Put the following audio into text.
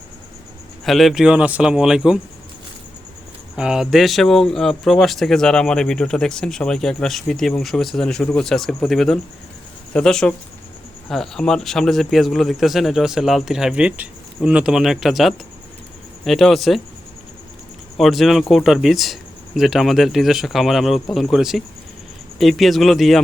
Hello everyone, আসসালামু আলাইকুম। দেশ এবং প্রবাস থেকে যারা আমার এই ভিডিওটা দেখছেন সবাইকে একরাশ প্রীতি এবং শুভেচ্ছা জানিয়ে শুরু করছে আজকের প্রতিবেদন। তো দর্শক, আমার সামনে যে পেঁয়াজগুলো দেখতেছেন এটা হচ্ছে লাল তীর হাইব্রিড, উন্নত মানের একটা জাত। এটা হচ্ছে অরিজিনাল কৌটার বীজ, যেটা আমাদের নিজস্ব খামারে আমরা উৎপাদন করেছি। এই পেঁয়াজগুলো দিয়ে।